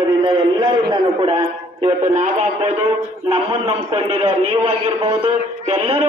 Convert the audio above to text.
ಎಲ್ಲರಿಂದನೂ ಕೂಡ ಇವತ್ತು ನಾವಾಗ್ಬೋದು, ನಮ್ಮನ್ನು ನಂಬ್ಕೊಂಡಿರೋ ನೀವಾಗಿರ್ಬಹುದು, ಎಲ್ಲರೂ.